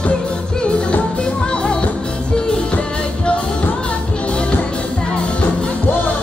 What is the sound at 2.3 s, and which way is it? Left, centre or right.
Music, centre.